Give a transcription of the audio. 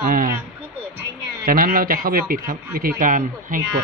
จากนั้นเราจะเข้าไปปิดครับ วิธีการให้กด